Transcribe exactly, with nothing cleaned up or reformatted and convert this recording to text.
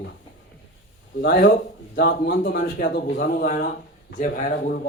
তো যাই হোক, জাত মান তো মানুষকে এত বোঝানো যায় না। যে ভাইরা গরু।